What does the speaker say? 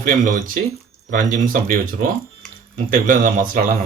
ஃப்ளேமில் வச்சு ஒரு 5 நிமிஷம் அப்படியே வச்சுருவோம். முட்டைக்குள்ளே அந்த மசாலாலாம்.